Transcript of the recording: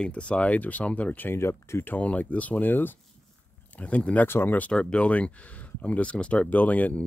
Paint the sides or something, or change up two-tone like this one is. I think the next one I'm going to start building, I'm just going to start building it and